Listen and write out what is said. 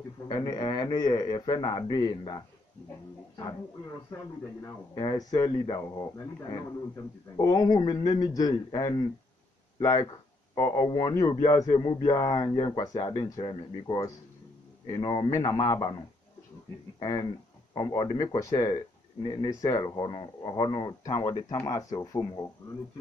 Ɛno yɛ yɛfrɛ no Adoe Nda. Cell leader wɔ hɔ. Ɔhu me n'ani gye and like ɔwɔne obiara sɛ mo biara nyɛ nkwasi ade nkyerɛ me because me na maaba no, and ɔde me kɔhyɛɛ ne cell hɔ no, ɔhɔ no tam ɔde tam asɛw fam hɔ.